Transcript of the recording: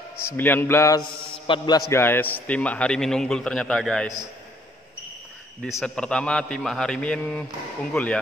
19-14 guys, tim Mak Harimin unggul ternyata guys. Di set pertama tim Mak Harimin unggul ya.